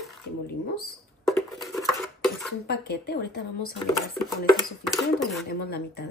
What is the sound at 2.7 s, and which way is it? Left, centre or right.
Speech, left.